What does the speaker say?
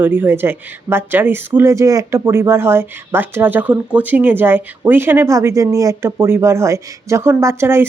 তৈরি হয়ে যায়। বাচ্চার স্কুলে যেয়ে একটা পরিবার হয়, বাচ্চারা যখন কোচিংয়ে যায় ওইখানে ভাবিদের নিয়ে একটা পরিবার হয়, যখন বাচ্চারা।